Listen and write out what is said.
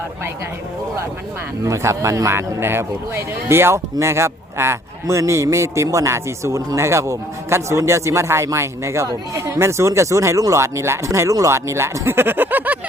อดไปก็ให้ลุงหลอดมันหมาน นะครับมันๆนะครับผม ด้วยเด้อ เดี๋ยวนะครับ มื้อนี้มีติ๋มบ่หนาสีศูนย์นะครับผมขั้นศูนย์เดี๋ยวสิมาทายใหม่นะครับผมแม่นศูนย์กับศูนย์ให้ลุงหลอดนี่แหละให้ลุงหลอดนี่แหละ